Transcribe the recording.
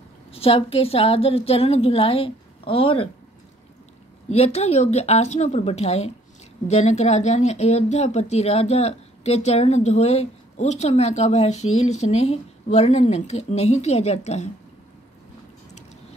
सबके सादर चरण धुलाए और यथा योग्य आसनों पर बैठाए। जनक राजा ने अयोध्यापति राजा के चरण धोए। उस समय का वह शील स्नेह वर्णन नहीं किया जाता है।